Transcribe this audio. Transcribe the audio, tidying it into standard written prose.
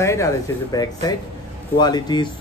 Side আর হচ্ছে back side. Quality.